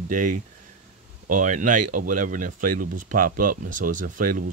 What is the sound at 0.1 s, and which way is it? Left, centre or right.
Speech, right.